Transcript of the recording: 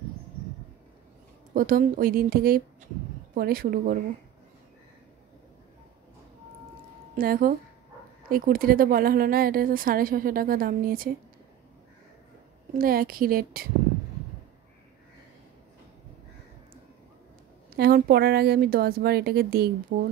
প্রথম ওই দিন থেকেই পরে শুরু করব। দেখো এই কুর্তিটা তো বলা হলো না, এটা তো 650 টাকা দাম নিয়েছে, একই রেট। এখন পরার আগে আমি 10 বার এটাকে দেখবো।